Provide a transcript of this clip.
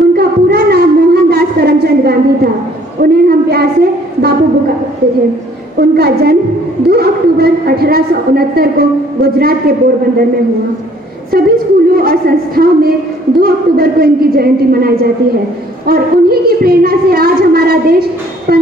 उनका पूरा नाम मोहनदास करमचंद गांधी था। उन्हें हम प्यार से बापू पुकारते थे। उनका जन्म 2 अक्टूबर 1869 को गुजरात के पोरबंदर में हुआ। सभी स्कूलों और संस्थाओं में 2 अक्टूबर को इनकी जयंती मनाई जाती है और उन्हीं की प्रेरणा से आज हमारा देश।